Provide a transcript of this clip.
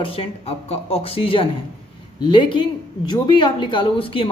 आपका ऑक्सीजन है। लेकिन जो भी आप निकालो उसकी।